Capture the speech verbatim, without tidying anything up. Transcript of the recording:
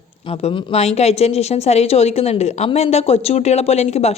അപ്പം വാങ്ങി കഴിച്ചതിന് ശേഷം സരയു ചോദിക്കുന്നുണ്ട്, അമ്മ എന്താ കൊച്ചുകുട്ടികളെ പോലെ എനിക്ക് ഭക്ഷണം